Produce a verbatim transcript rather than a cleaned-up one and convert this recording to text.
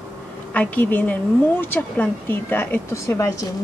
Aquí vienen muchas plantitas, esto se va a llenar.